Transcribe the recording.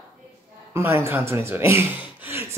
Ma in Cantonese.